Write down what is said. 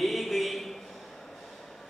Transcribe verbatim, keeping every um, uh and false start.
गई।